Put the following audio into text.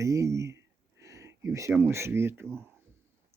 Україні і всьому світу.